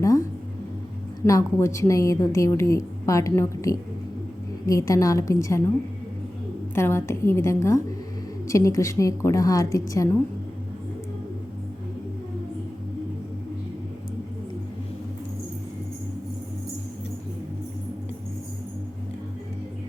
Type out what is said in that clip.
నాకు వచ్చిన ఏదో దేవుడి పాటను ఒకటి గీతాన్ని ఆలపించాను. తర్వాత ఈ విధంగా చిన్ని కృష్ణయ్యకు కూడా హారతి ఇచ్చాను.